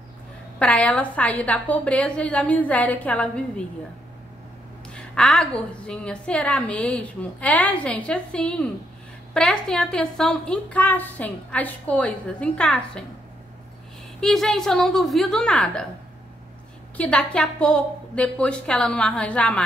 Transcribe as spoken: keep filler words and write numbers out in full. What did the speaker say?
Para ela sair da pobreza e da miséria que ela vivia. Ah, gordinha, será mesmo? É, gente, é sim. Prestem atenção, encaixem as coisas, encaixem. E, gente, eu não duvido nada que daqui a pouco, depois que ela não arranjar mais